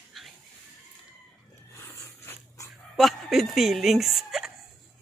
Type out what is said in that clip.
Wow, with feelings.